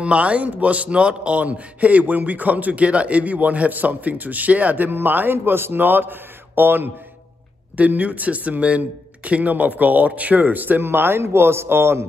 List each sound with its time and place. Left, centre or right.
0.0 s speech: right
7.7 s speech: right
10.9 s speech: right